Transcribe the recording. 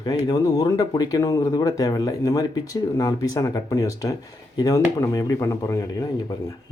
இதை வந்து உருண்டை பிடிக்கணுங்கிறது கூட தேவையில்லை. இந்த மாதிரி பிச்சு 4 பீஸாக நான் கட் பண்ணி வச்சிட்டேன். இதை வந்து இப்போ நம்ம எப்படி பண்ண போகிறோங்க கேட்டிங்கன்னா, இங்கே பாருங்கள்.